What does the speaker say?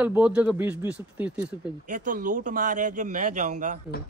बहुत जगह 20-20 30-30 रुपए की। ये तो लूट मार है। जो मैं जाऊंगा।